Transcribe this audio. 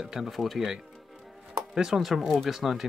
September 48. This one's from August 19.